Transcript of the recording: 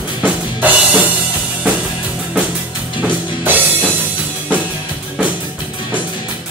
(no speech)